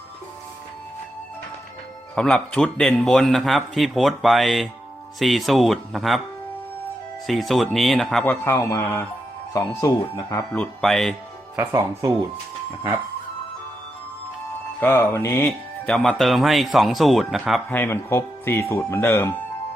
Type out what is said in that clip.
สำหรับชุดเด่นบนนะครับที่โพสต์ไป 4 สูตรนะครับ 4 สูตรนี้นะครับก็เข้ามา 2 สูตรนะครับ หลุดไปสัก2สูตรนะครับ ก็วันนี้จะมาเติมให้อีก 2 สูตรนะครับ ให้มันครบ 4 สูตรเหมือนเดิม